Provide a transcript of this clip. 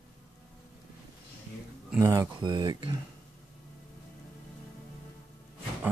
Now click.